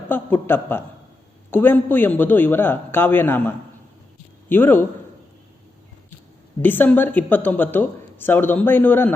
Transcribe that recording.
ಪುಟ್ಟಪ್ಪ. ಕುವೆಂಪು ಎಂಬುದು ಇವರ ಕಾವ್ಯನಾಮ. ಇವರು ಡಿಸೆಂಬರ್ 29, 1900.